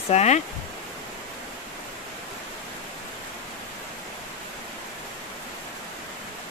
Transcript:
Aqv.